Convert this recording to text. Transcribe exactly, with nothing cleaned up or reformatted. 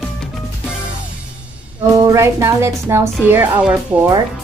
So right now, let's now sear our pork.